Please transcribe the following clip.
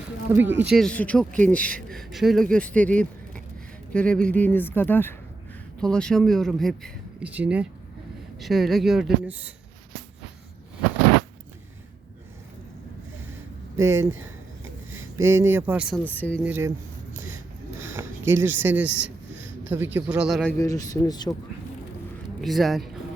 Tabii ki içerisi çok geniş. Şöyle göstereyim. Görebildiğiniz kadar dolaşamıyorum hep içine. Şöyle gördünüz. Beğeni yaparsanız sevinirim. Gelirseniz tabii ki buralara görürsünüz. Çok güzel.